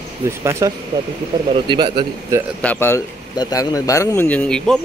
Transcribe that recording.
Luis Pasos pelatih kiper baru tiba tadi, tapal datang bareng menjeng Iqbal.